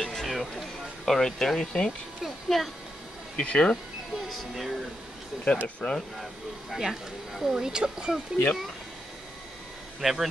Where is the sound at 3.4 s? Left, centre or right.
Left.